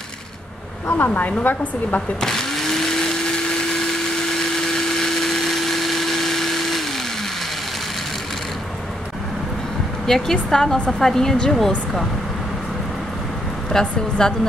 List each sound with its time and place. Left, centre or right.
0.9 s a woman's voice: left
2.1 s blender: centre
10.0 s a woman's voice: centre
13.7 s a woman's voice: centre